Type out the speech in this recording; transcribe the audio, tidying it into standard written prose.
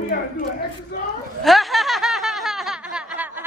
We gotta do an exercise?